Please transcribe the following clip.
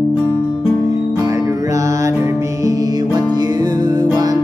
I'd rather be what you want.